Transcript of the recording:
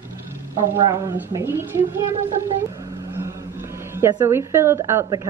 Around maybe 2 p.m. or something. Yeah, so we filled out the